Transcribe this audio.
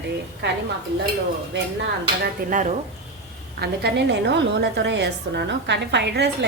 కానీ మా పిల్లలు వెన్న అంతగా తినరు, అందుకని నేను నూనెతోనే చేస్తున్నాను. కానీ ఫ్రైడ్ రైస్లో.